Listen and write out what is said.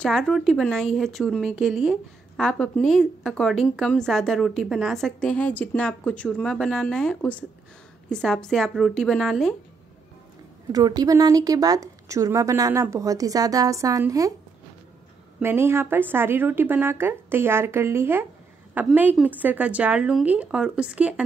4 रोटी बनाई है चूरमे के लिए। आप अपने अकॉर्डिंग कम ज़्यादा रोटी बना सकते हैं। जितना आपको चूरमा बनाना है उस हिसाब से आप रोटी बना लें। रोटी बनाने के बाद चूरमा बनाना बहुत ही ज़्यादा आसान है। मैंने यहाँ पर सारी रोटी बनाकर तैयार कर ली है। अब मैं एक मिक्सर का जार लूँगी और उसके